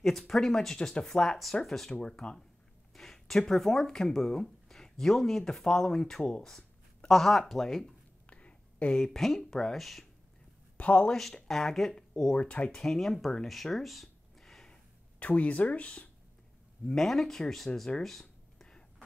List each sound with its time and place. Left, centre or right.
0.0 s speech: centre
2.0 s speech: centre
8.3 s a sound: left
8.9 s speech: centre
10.8 s speech: left
11.1 s speech: centre
12.4 s speech: left
12.8 s speech: centre
15.1 s speech: left
16.8 s speech: centre
18.6 s a sound: centre